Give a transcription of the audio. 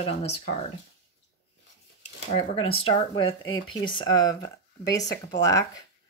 On this card. All right, we're going to start with a piece of basic black.